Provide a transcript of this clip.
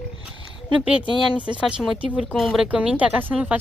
Nu, prieteni, iar ni se face motivuri cu îmbrăcămintea ca să nu facem.